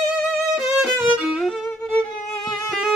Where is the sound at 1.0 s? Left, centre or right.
Centre.